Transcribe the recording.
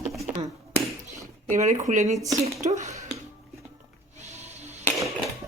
এবারে খুলে নিচ্ছি একটু।